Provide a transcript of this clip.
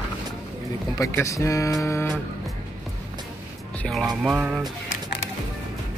Ini compact case-nya yang lama.